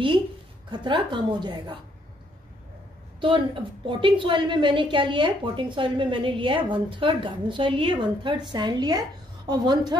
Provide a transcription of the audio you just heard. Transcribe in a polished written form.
भी खतरा कम हो जाएगा। तो पॉटिंग सॉइल में मैंने क्या लिया है, पॉटिंग सॉइल में मैंने लिया है 1/3 गार्डन सॉइल लिया है, 1/3 सैंड लिया है और 1/3।